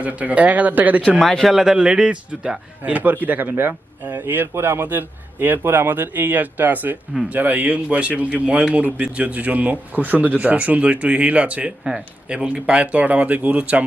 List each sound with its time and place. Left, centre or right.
0.0 s a man's voice: right
1.2 s speech: centre
1.5 s a man's voice: centre
2.8 s a man's voice: right
4.5 s speech: right; by 8.8 s centre
8.8 s a man's voice: right
11.8 s a man's voice: centre
12.3 s speech: centre